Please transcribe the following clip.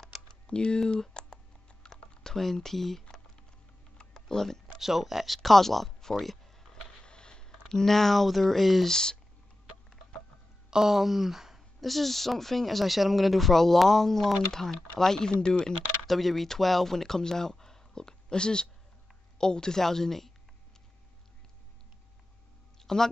New 2011. So that's Koslov for you. Now there is, this is something, as I said, I'm going to do for a long, long time. I might even do it in WWE 12 when it comes out. Look, this is old 2008. I'm not